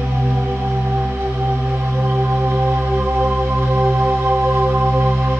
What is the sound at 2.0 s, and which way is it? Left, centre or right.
Music, right.